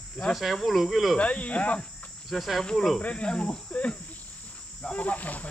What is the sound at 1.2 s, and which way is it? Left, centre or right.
Cricket, left.